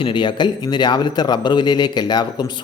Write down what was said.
നെടിയാക്കൽ. ഇന്ന് രാവിലത്തെ റബ്ബർ വിലയിലേക്ക് എല്ലാവർക്കും.